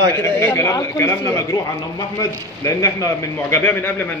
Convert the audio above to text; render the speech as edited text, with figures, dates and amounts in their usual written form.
كده إيه؟ كلامنا مجروح عن ام أحمد، لأن إحنا من معجبيها من قبل ما.